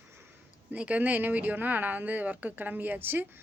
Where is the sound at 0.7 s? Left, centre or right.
Right.